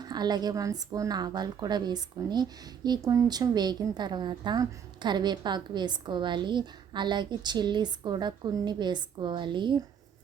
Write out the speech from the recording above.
అలాగే 1 స్పూన్ ఆవాలు కూడా వేసుకుని ఈ కొంచెం వేగిన తర్వాత కరివేపాకు వేసుకోవాలి. అలాగే చిల్లీస్ కూడా కొన్ని వేసుకోవాలి.